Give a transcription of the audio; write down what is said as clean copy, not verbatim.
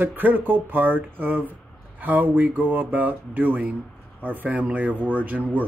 A critical part of how we go about doing our family of origin work.